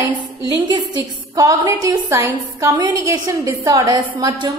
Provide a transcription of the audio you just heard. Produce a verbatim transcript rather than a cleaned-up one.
Linguistics, cognitive science, communication disorders மற்றும்.